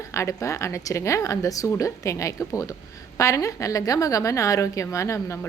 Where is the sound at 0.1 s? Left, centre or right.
Left.